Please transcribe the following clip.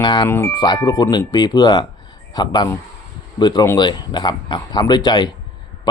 งานสายพุทธคุณ1 ปีเพื่อผลักดัน โดยตรงเลยนะครับทำด้วยใจ